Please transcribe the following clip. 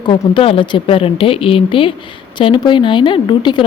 కోపంతో అలా చెప్పారంటే, ఏంటి చనిపోయిన ఆయన డ్యూటీకి